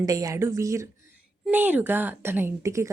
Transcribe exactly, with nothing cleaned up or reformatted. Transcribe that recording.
అయ్యాడు వీర్. నేరుగా తన ఇంటికి.